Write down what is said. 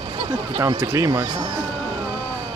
Lite antiklimax.